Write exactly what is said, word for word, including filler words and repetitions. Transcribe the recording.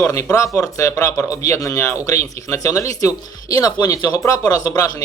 Чорний прапор, це прапор об'єднання українських націоналістів. І на фоні цього прапора зображений.